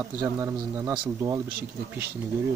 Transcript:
Patlıcanlarımızın da nasıl doğal bir şekilde piştiğini görüyorsunuz.